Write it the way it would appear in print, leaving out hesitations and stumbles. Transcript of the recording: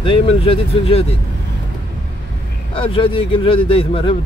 Dayman ljadid fi ljadid. Ljadid, ljadid aytma, rebda.